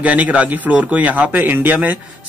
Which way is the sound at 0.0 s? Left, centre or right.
Centre.